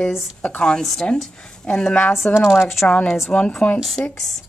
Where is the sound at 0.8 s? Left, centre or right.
Centre.